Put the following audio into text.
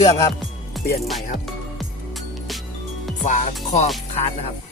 รื่องครับ เปลี่ยนใหม่ครับ ฝาครอบคลัตช์นะครับ